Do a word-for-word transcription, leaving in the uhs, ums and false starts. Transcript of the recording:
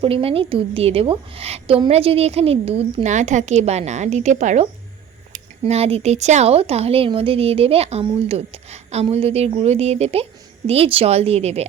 পরিমাণে দুধ দিয়ে দেবো। তোমরা যদি এখানে দুধ না থাকে বা না দিতে পারো, না দিতে চাও, তাহলে এর মধ্যে দিয়ে দেবে আমুল দুধ। আমুল দুধের গুঁড়ো দিয়ে দেবে, দিয়ে জল দিয়ে দেবে।